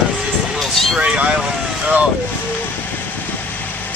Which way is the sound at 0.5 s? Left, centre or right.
Centre.